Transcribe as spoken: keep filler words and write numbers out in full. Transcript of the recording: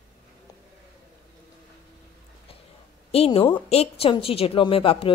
ઈનો એક ચમચી જેટલો મેં વાપર્યો.